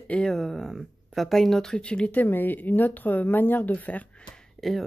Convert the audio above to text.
Et enfin, pas une autre utilité, mais une autre manière de faire. Et